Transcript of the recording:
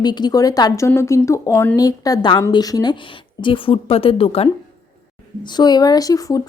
বিক্রি করে, তার জন্য কিন্তু অনেকটা দাম বেশি নেয় যে ফুটপাতের দোকান। সো এবার আসি ফুড।